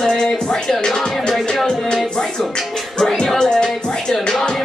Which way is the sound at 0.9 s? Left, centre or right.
Centre.